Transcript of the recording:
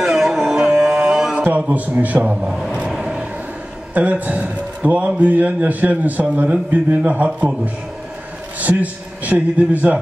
Şad olsun inşallah. Evet, doğan, büyüyen, yaşayan insanların birbirine hakkı olur. Siz şehidimize,